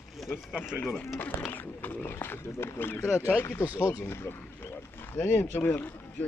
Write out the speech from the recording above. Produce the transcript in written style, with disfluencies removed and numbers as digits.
To jest starszego roku. Teraz czajki to schodzą. Ja nie wiem, czemu ja wziąłem.